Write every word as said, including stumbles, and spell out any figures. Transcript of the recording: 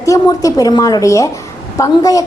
சத்தியமூர்த்தி பெருமாளுடைய பங்கைய.